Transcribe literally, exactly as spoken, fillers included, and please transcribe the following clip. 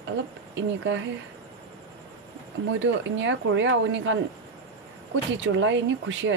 অলপ এনেকুৱাহে মইতো এনেকুৱা কৰি আৰু এনেখান কুটি চলাই এনে খুচি।